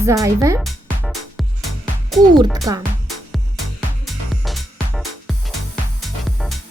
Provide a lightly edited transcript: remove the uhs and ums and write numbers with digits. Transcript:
Зайве. Куртка.